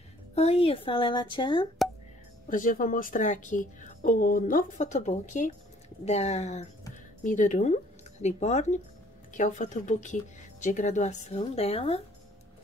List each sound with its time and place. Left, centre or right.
0.3 s a woman's voice: centre
2.5 s speech: left